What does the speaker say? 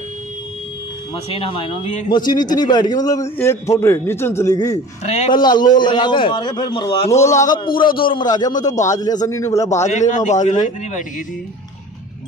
Machine हमारे भी एक मशीन इतनी बैठ गई, मतलब 1 फुट नीचे चली गई। पहला लो लगा के फिर मरवा लो लगा पूरा जोर मरा दिया। मैं तो बाज लिया, सन्नी ने बोला बाज ले, मैं बाज ले। इतनी बैठ गई थी।